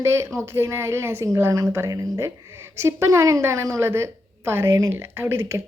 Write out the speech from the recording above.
നോക്കിക്കഴിഞ്ഞാൽ ഞാൻ സിംഗിളാണെന്ന് പറയുന്നുണ്ട്. പക്ഷെ ഇപ്പം ഞാൻ എന്താണെന്നുള്ളത് പറയണില്ല, അവിടെ ഇരിക്കട്ടെ.